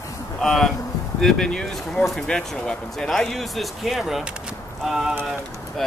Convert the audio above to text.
That have been used for more conventional weapons. And I use this camera.